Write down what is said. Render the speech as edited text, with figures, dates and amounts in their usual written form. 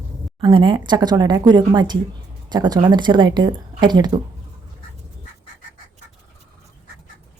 അങ്ങനെ ചക്കച്ചോളയുടെ കുരുവൊക്കെ മാറ്റി ചക്കച്ചോള എന്നിട്ട് ചെറുതായിട്ട് അരിഞ്ഞെടുത്തു.